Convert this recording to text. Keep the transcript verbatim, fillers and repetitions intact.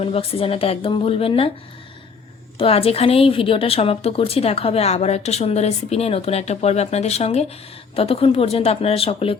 Comment বক্সে জানাতে একদম ভুলবেন না। তো আজ এখানেই ভিডিওটা সমাপ্ত করছি। দেখা হবে আবার একটা সুন্দর রেসিপি নিয়ে নতুন একটা পর্বে আপনাদের সঙ্গে। ততক্ষণ পর্যন্ত আপনারা সকলে।